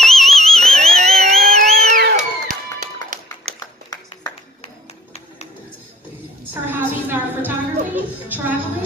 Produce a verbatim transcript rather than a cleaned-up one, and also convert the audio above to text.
Her hobbies are photography, traveling,